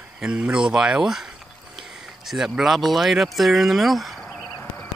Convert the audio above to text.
In the middle of Iowa. See that blob of light up there in the middle?